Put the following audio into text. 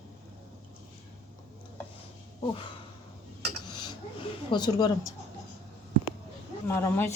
উফ, প্রচুর গরম, নরম হয়েছে।